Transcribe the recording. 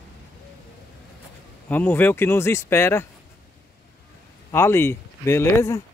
Vamos ver o que nos espera ali, beleza?